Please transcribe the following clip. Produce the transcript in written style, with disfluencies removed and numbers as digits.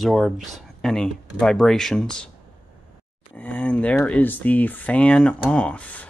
Absorbs any vibrations. And there is the fan off.